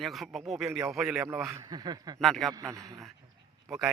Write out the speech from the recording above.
ยังบักโม่เพียงเดียวพ่อจะแหลมแล้ววะ นั่นครับนั่นนะ บ่ไกล